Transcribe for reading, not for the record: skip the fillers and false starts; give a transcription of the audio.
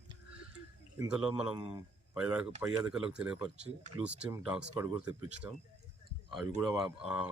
ఇంతలో మనం పై అధికారులకు తెలియపరిచి clues team, dog squad కూడా తెప్పించినాం. అవి కూడా.